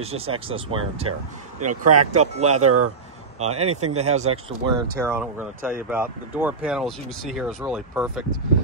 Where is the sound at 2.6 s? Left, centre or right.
Right.